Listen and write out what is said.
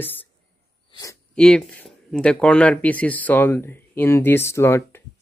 If the corner piece is solved in this slot.